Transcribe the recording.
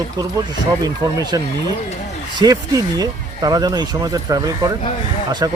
করবো যে সব ইনফরমেশন নিয়ে, সেফটি নিয়ে তারা যেন এই সময়তে ট্রাভেল করেন। আশা।